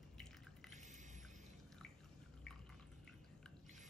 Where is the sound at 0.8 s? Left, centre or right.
Right.